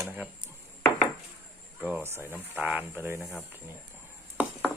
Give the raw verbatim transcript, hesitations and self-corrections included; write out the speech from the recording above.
นะครับ ก็ใส่น้ำตาลไปเลยนะครับทีนี้